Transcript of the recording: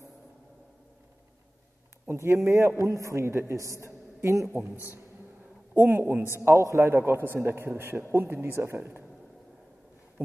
Und je mehr Unfriede ist in uns, um uns, auch leider Gottes in der Kirche und in dieser Welt,